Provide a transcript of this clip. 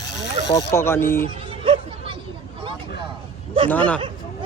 পকপকানি। না না।